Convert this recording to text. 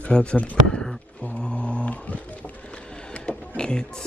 Gloves in purple. Gates.